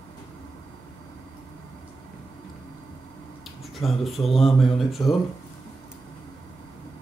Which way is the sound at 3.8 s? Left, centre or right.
Centre.